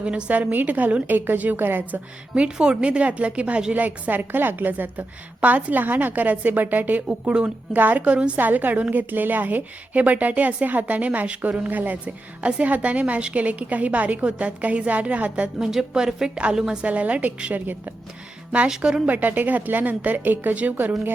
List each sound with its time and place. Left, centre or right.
0.0 s a woman's voice: right
2.3 s a woman's voice: right
7.3 s a woman's voice: centre
7.7 s a woman's voice: right
8.0 s a woman's voice: right
8.4 s a woman's voice: right
15.5 s a woman's voice: centre
16.3 s a woman's voice: centre
16.8 s a woman's voice: right
18.8 s a woman's voice: centre
19.0 s a woman's voice: right